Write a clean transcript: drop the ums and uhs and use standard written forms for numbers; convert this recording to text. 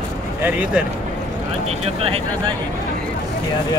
यार इधर।